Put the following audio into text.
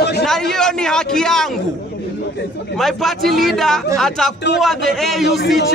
Na hiyo ni haki yangu. My party leader atakuwa the AUC.